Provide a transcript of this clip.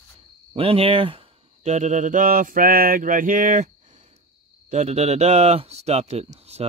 Went in here, da da da da da, frag right here, da da da da da, stopped it. So.